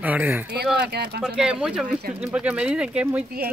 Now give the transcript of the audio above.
Porque mucho, porque me dicen que es muy